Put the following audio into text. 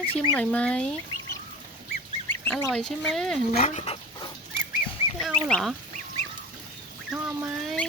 ชิมหน่อยไหม อร่อยใช่ไหมเห็นไหม ไม่เอาเหรอ น้องเอาไหม?